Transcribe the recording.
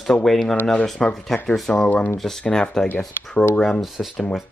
Still waiting on another smoke detector, so I'm just gonna have to, I guess, program the system with